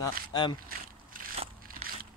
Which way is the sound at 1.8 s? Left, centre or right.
Centre.